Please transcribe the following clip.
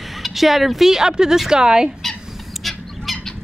She had her feet up to the sky.